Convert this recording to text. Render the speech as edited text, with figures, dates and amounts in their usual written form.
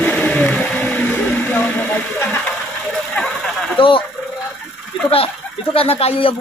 Itu karena kayu yang.